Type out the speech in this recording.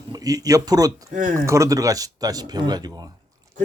옆으로 걸어 들어가시다시피 해가지고.